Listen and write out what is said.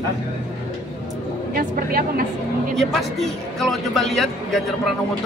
Yang seperti apa, Mas? Mungkin? Ya pasti kalau coba lihat Ganjar Pranowo itu.